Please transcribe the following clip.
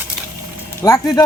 লাকড়ি দাও।